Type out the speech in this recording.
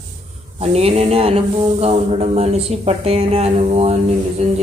ఆ నేననే అనుభవంగా ఉండడం అనేసి పట్టయ్యనే అనుభవాన్ని నిజం.